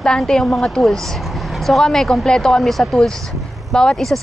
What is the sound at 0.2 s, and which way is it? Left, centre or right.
Speech, centre.